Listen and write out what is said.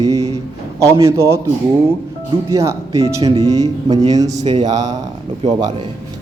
အောင်မြင်သောသူကိုဒုတိယသေခြင်းသည်မညှဉ်းဆဲရလို့ပြောပါတယ်။